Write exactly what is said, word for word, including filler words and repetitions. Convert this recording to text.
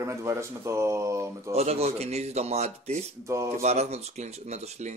Πρέπει να τη βαρέσει με το. Με το Όταν κοκκινίζει το μάτι της, Το- τη βαράς με το, sling, με το sling.